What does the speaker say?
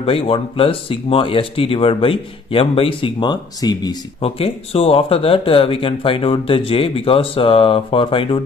By 1 plus sigma ST divided by M by sigma CBC. Okay, so after that we can find out the J, because for find out